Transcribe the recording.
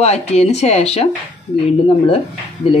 വാറ്റിയതിന് ശേഷം വീണ്ടും നമ്മൾ ഇതിലേക്ക്.